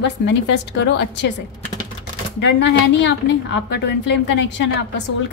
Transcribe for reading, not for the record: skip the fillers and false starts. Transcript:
बस मैनिफेस्ट करो अच्छे से, डरना है नहीं आपने। आपका twin flame connection है, आपका सोल।